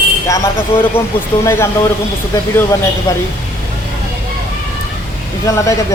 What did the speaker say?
আমার কাছে ওইরকম বস্তু নাই যে আমরা ওইরকম বস্তুতে ভিডিও বানাইতে পারি। ইনশাল্লাহ। দেখা।